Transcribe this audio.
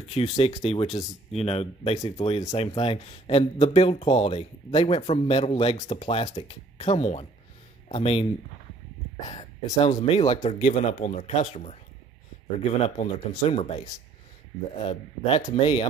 Q60, which is, you know, basically the same thing. And the build quality, they went from metal legs to plastic. Come on. I mean, it sounds to me like they're giving up on their customer. They're giving up on their consumer base. That to me,